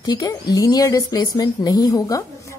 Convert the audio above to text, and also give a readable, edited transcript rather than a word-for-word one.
ठीक है, linear displacement नहीं होगा।